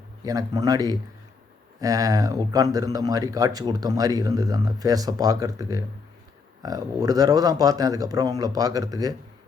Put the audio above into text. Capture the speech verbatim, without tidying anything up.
எனக்கு முன்னாடி உட்கார்ந்திருந்த மாதிரி காட்சி கொடுத்த மாதிரி இருந்தது அந்த ஃபேஸை பார்க்கறதுக்கு. ஒரு தடவை தான் பார்த்தேன். அதுக்கப்புறம் அவங்கள பார்க்கறதுக்கு.